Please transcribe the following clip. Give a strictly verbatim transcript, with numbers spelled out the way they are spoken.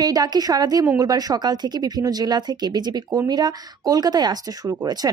এই ডাকে সাড়া দিয়ে মঙ্গলবার সকাল থেকে বিভিন্ন জেলা থেকে বিজেপি কর্মীরা কলকাতায় আসতে শুরু করেছেন।